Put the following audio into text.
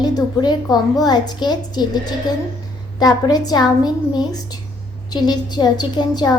দুপুরের কম্বো আজকে chilli chicken, তারপরে chowmein mixed, chilli chicken.